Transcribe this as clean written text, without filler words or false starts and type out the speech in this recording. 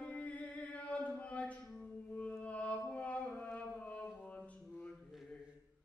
Me and my true love were ever wont to gain.